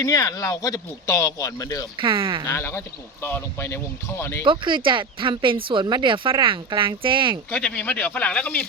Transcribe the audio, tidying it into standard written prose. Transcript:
เนี่ยเราก็จะปลูกตอก่อนเหมือนเดิม ค่ะ นะเราก็จะปลูกตอลงไปในวงท่อนี้ ก็คือจะทำเป็นสวนมะเดื่อฝรั่งกลางแจ้ง ก็จะมีมะเดื่อฝรั่งแล้วก็มี